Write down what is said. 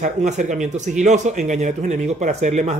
Un acercamiento sigiloso, engañar a tus enemigos para hacerle más